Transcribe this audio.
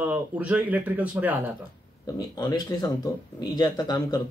ऊर्जा इलेक्ट्रिकल्समध्ये आला का? तर मी ऑनेस्टली सांगतो, मी जे आता काम करतो.